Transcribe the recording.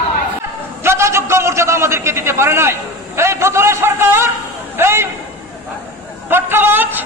যথাযোগ্য মর্যাদা আমাদেরকে দিতে পারে নাই। এই ভুতুড়ে সরকার, এই পটকাবাজ।